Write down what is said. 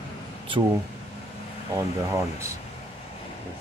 2 on the harness.